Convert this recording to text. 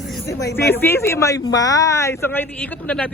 Si Sisi Maymay. So ngayon, iikot muna natin.